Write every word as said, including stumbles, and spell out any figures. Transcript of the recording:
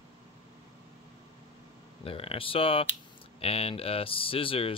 There we are, saw and uh, scissors.